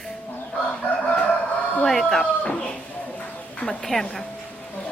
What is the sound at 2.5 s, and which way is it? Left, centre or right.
Speech, left.